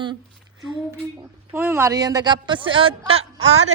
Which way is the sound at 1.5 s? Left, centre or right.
Centre.